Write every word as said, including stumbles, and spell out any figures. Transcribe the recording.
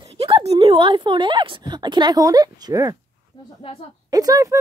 You got the new iPhone X. Uh, can I hold it? Sure. That's not, that's not, It's iPhone.